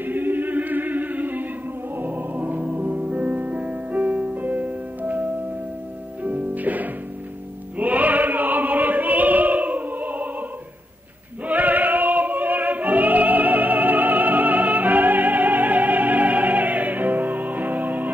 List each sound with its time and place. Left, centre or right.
0.0 s a capella: right
2.0 s music: right
6.2 s music: right
7.7 s opera: right
11.4 s music: right